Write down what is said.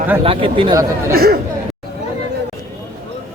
লাখে 3,000।